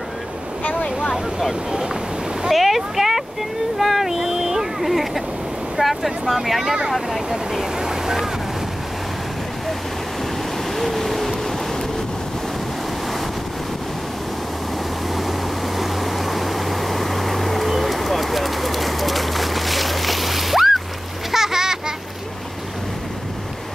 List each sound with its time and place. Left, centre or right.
1.5 s speech: centre
2.5 s speech: centre
3.8 s a sound: centre
5.8 s speech: centre
6.9 s speech: centre
7.2 s speech: centre
10.8 s a sound: centre
15.8 s vehicle: centre
21.3 s splash: centre